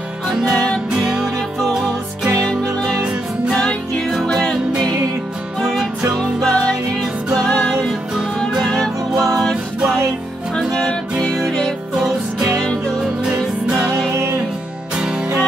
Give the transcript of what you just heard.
On that beautiful, scandalous night, you and me were atoned by his blood, forever washed white. On that beautiful, scandalous night.